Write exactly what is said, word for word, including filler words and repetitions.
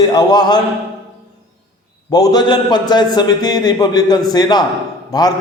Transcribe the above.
आवाहन बौद्धजन पंचायत समिती, रिपब्लिकन सेना, भारतीय.